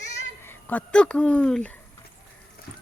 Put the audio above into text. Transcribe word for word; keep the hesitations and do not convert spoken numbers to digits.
কত কুল।